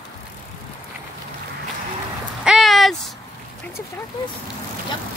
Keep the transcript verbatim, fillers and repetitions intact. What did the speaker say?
As Prince of Darkness? Yep.